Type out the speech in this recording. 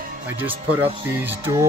I just put up these door.